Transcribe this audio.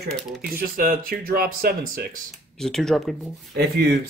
Trample. He's just a 2-drop 7/6. He's a 2-drop good boy. If you